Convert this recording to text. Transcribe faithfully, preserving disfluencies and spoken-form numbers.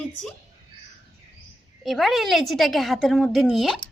নিচ্ছি। এবার এই লেচিটাকে হাতের মধ্যে নিয়ে।